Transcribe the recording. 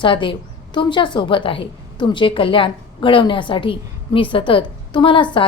देव तुमच्या सोबत आहे. तुमचे कल्याण घडवण्यासाठी मी सतत तुम्हाला साथ.